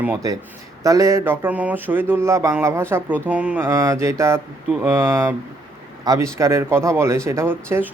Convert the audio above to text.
মতে। তাহলে ডক্টর মোহাম্মদ শহীদুল্লাহ বাংলা ভাষা প্রথম যেটা আবিষ্কারের কথা বলে সেটা হচ্ছে।